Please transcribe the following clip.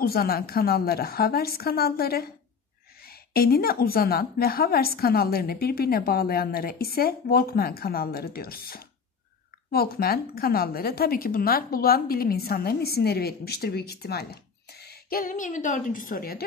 Uzanan kanallara Havers kanalları, enine uzanan ve Havers kanallarını birbirine bağlayanlara ise Volkmann kanalları diyoruz. Volkmann kanalları, tabii ki bunlar bulan bilim insanlarının isimleri verilmiştir büyük ihtimalle. Gelelim 24. soruya. Diyor.